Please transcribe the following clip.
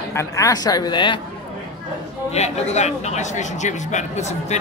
And Ash over there. Yeah, look at that nice fish and chips. He's about to put some